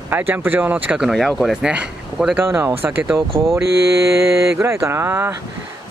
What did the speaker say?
はい、キャンプ場の近くのヤオコですね。ここで買うのはお酒と氷ぐらいかな。